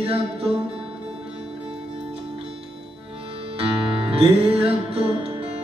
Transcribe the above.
Deato.